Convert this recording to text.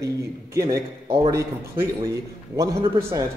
The gimmick already completely 100%